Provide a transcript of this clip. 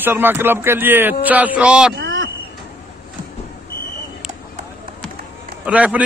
Sharma club के लिए अच्छा शॉट। रेफरी।